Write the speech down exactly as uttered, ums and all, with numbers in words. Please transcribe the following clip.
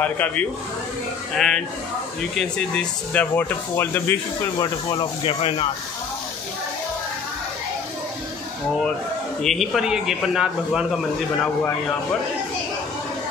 बाहर का view and you can see this the waterfall, the beautiful waterfall of Geparnath. और यहीं पर ये गेपरनाथ भगवान का मंदिर बना हुआ है यहाँ पर।